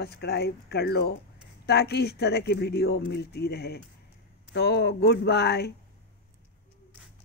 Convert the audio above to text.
Subscribe कर लो ताकि इस तरह की वीडियो मिलती रहे। तो गुड बाय।